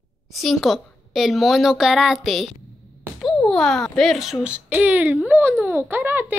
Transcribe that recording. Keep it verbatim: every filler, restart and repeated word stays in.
cinco. El mono karate. Púa versus el mono karate.